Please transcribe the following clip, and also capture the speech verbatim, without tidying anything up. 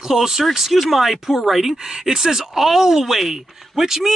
Closer, excuse my poor writing. It says Allway, which means